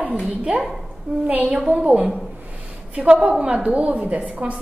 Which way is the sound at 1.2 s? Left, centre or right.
Right.